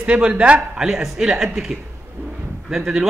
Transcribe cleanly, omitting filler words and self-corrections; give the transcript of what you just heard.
Table ده عليه أسئلة قد كده. ده انت دلوقتي.